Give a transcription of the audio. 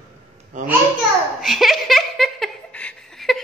আমি।